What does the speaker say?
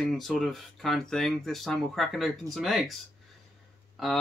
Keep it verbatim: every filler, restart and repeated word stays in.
Sort of kind of thing. This time we're cracking open some eggs. Uh,